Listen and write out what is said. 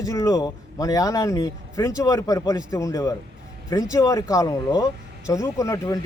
రోజుల్లో మన యానాన్ని ఫ్రెంచ్ వారు పరిపాలిస్తూ ఉండేవారు. ఫ్రెంచ్ వారి కాలంలో చదువుకున్నటువంటి